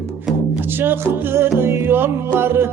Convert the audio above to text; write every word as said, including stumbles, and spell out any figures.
Açıktır yolları.